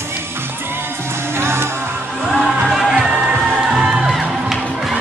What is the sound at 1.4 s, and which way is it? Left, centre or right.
Music, right.